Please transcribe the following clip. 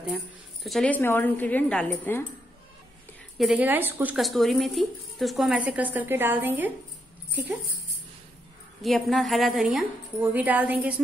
तो चलिए इसमें और इंग्रेडिएंट डाल लेते हैं। ये देखिए गाइस, कुछ कस्तूरी मेथी, तो उसको हम ऐसे क्रश करके डाल देंगे, ठीक है। ये अपना हरा धनिया वो भी डाल देंगे इसमें।